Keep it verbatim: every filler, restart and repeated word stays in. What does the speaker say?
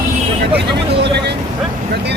گڈی چ وی دو سیگے؟ گڈی۔